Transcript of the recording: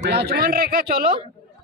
लक्ष्मण रेखा चलो।